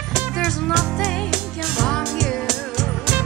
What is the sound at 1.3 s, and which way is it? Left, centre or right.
Music, centre.